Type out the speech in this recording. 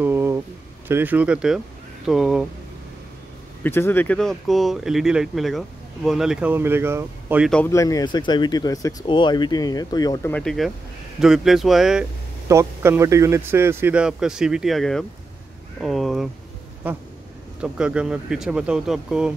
तो चलिए शुरू करते हैं। तो पीछे से देखें तो आपको LED light मिलेगा, वरना लिखा हुआ मिलेगा। और ये टॉप लाइन नहीं है, SX IVT, तो SXO IVT नहीं है, तो ये ऑटोमेटिक है। जो रिप्लेस हुआ है torque converter unit से सीधा आपका CVT आ गया अब। और हाँ, तो आपका अगर मैं पीछे बताऊँ तो आपको।